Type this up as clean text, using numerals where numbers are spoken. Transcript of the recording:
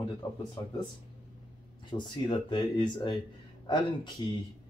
It upwards like this. You'll see that there is a Allen key.